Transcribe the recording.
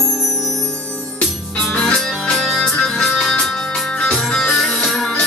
(no speech)